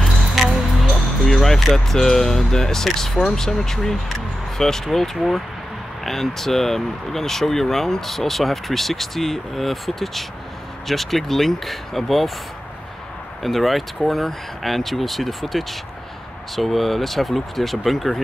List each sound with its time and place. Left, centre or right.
0.0 s music: centre
1.2 s speech: centre
13.4 s speech: centre